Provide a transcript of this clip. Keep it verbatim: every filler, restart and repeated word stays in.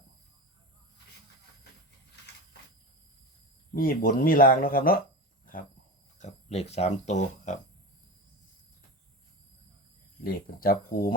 มีบนมีรางเนาะครับเนาะครับ ครับเลขสามตัวครับ เลขเพิ่นจับคู่